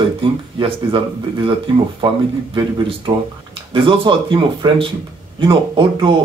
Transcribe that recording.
I think. Yes, there's a theme of family, very, very strong. There's also a theme of friendship. You know, Otto.